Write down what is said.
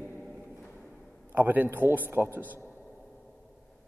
Aber den Trost Gottes.